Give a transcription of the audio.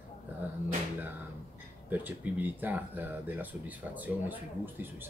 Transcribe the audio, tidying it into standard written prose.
Nella percepibilità della soddisfazione sui gusti, sui